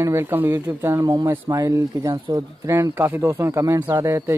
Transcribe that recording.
Welcome to YouTube channel Mohammad Ismail pigeon. So friend, काफ़ी दोस्तों के कमेंट्स आ रहे थे।